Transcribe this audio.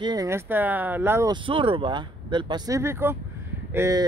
Aquí en este lado sur, ¿va?, del Pacífico.